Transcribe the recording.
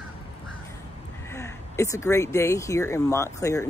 It's a great day here in Montclair,